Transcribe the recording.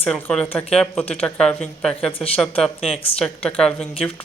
Sell করে থাকি। আর প্রতিটা কার্ভিং প্যাকেজের সাথে আপনি এক্সট্রা একটা কার্ভিং গিফট।